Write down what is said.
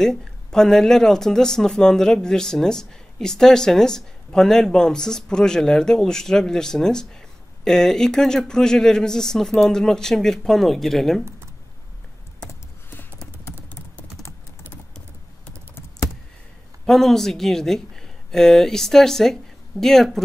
Paneller altında sınıflandırabilirsiniz. İsterseniz panel bağımsız projelerde oluşturabilirsiniz. İlk önce projelerimizi sınıflandırmak için bir pano girelim. Panomuzu girdik. İstersek diğer